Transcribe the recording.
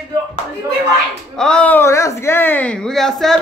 We won. Oh, that's game. We got 7.